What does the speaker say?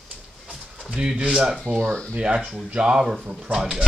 Do you do that for the actual job or for projects?